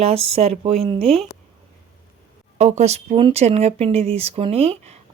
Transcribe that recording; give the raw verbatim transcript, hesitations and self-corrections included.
Glass సరిపోయింది. ఒక spoon శనగపిండి తీసుకొని.